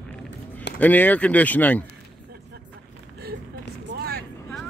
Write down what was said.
And the air conditioning. Smart.